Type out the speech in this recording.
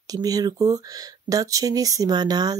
तिमीहरूको दक्षिणी सिमाना।